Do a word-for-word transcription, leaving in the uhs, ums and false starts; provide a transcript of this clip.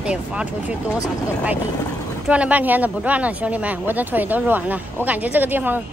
得发出去多少这个快递？转了半天都不转了，兄弟们，我的腿都软了。我感觉这个地方。